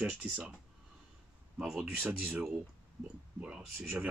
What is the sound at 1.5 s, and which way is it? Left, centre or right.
Speech, centre.